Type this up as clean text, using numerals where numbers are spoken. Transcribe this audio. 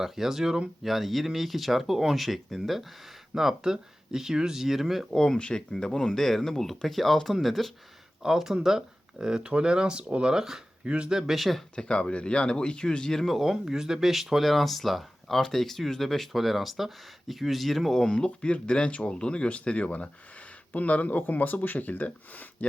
Yazıyorum. Yani 22 çarpı 10 şeklinde. Ne yaptı? 220 ohm şeklinde bunun değerini bulduk. Peki altın nedir? Altın da tolerans olarak %5'e tekabül ediyor. Yani bu 220 ohm %5 toleransla, artı eksi %5 toleransla 220 ohmluk bir direnç olduğunu gösteriyor bana. Bunların okunması bu şekilde.